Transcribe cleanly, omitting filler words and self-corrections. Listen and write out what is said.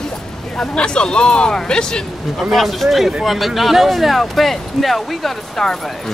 That's a long mission across the street for a McDonald's. No, no, no, but no, we go to Starbucks.